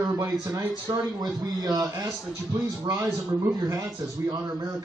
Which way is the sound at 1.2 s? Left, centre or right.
Right.